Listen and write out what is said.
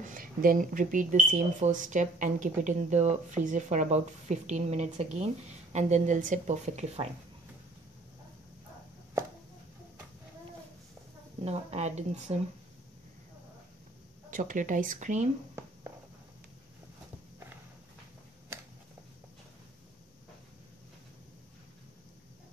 Then repeat the same first step and keep it in the freezer for about 15 minutes again, and then they'll set perfectly fine. Now add in some chocolate ice cream.